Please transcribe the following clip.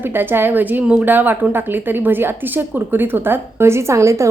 पिठाच्या ऐवजी मूग डाळ वाटून टाकली तरी भजी अतिशय कुरकुरीत होतात. भजी चांगले.